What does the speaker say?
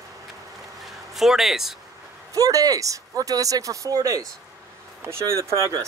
4 days. 4 days! Worked on this thing for 4 days. I'll show you the progress.